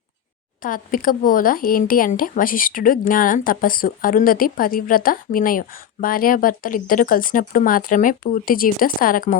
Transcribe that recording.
తాత్విక బోధ ఏంటి అంటే వశిష్ఠుడు జ్ఞానం, తపస్సు. అరుంధతి పతివ్రత, వినయం. భార్యాభర్తలు ఇద్దరు కలిసినప్పుడు మాత్రమే పూర్తి జీవితం సార్థకమవుతుంది.